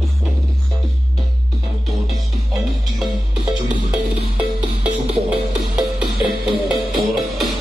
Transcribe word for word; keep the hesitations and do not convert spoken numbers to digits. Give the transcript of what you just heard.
Audio Jember. Support Eko.